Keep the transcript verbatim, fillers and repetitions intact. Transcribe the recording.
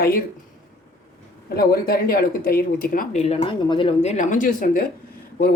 தயிர் நல்லா ஒரு கரண்டி அளவுக்கு தயிர் ஊற்றிக்கலாம். அப்படி இல்லைன்னா இங்கே முதல்ல வந்து லெமன் ஜூஸ் வந்து ஒரு.